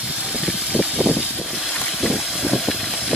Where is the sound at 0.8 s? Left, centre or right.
Centre.